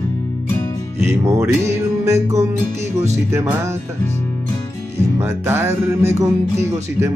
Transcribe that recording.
Y morirme contigo si te matas, y matarme contigo si te